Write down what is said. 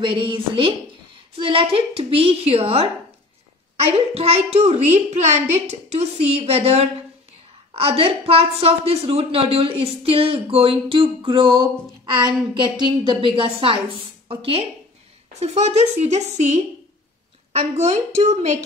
Very easily. So let it be here. I will try to replant it to see whether other parts of this root nodule is still going to grow and getting the bigger size. Okay. So for this, you just see, I'm going to make